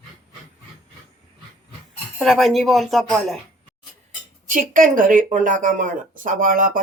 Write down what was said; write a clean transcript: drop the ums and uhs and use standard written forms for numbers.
നല്ല പഞ്ഞി പോലത്തെ പോലെ ചിക്കൻ കറി ഉണ്ടാക്കാമാണ്. സവാള,